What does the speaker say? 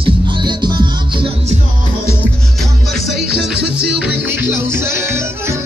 I let my actions talk. Conversations with you bring me closer.